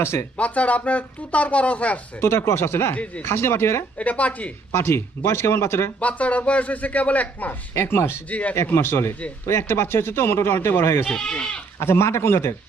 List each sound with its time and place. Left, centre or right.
0.0 s speech: left
0.3 s speech: left
2.2 s speech: left
2.9 s speech: left
3.2 s speech: left
3.9 s speech: left
4.7 s speech: left
6.0 s speech: left
7.7 s speech: left
8.3 s speech: left
8.5 s speech: left
11.0 s speech: centre
11.8 s speech: left